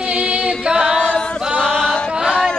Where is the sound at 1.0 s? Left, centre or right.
Left.